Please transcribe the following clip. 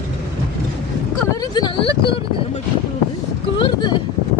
குளிருது, நல்லா குளிருது, குளிருது.